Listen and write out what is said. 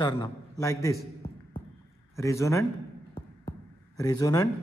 Sternum like this. Resonant, resonant.